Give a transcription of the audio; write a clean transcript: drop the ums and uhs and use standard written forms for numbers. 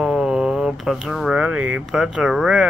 Pacioretty, Pacioretty.